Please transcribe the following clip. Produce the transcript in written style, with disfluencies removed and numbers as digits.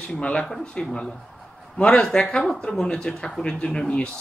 মালা করে, সেই মালা। মহারাজ দেখা মাত্র মনে হচ্ছে ঠাকুরের জন্য নিয়ে এসছে।